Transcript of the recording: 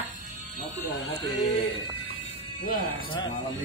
Ngopi dong, ngopi. Wah. Malam.